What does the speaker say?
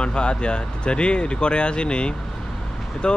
Manfaat ya. Jadi di Korea sini itu.